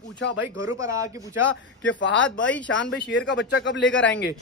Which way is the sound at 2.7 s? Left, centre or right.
Left.